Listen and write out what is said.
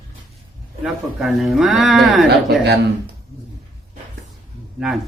รับประกันให้มา รับประกัน ล้าน